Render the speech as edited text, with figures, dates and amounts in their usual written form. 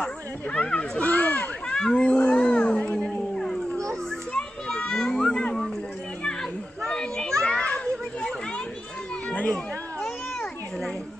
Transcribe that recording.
Lion. There's a lion.